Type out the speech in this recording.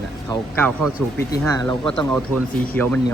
เขาก้าวเข้าสู่ปีที่ 5 เราก็ต้องเอาโทนสีเขียวมันเหนียว